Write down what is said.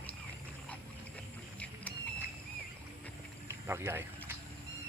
ผักใหญ่